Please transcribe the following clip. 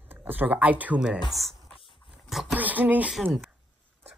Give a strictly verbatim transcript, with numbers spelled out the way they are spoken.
Let's start. I have two minutes. Procrastination.